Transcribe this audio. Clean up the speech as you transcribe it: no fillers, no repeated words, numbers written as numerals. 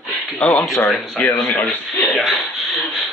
Oh, I'm sorry. Yeah, let me. I'll just. Yeah.